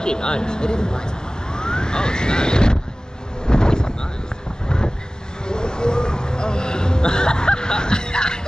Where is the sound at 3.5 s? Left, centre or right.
Left.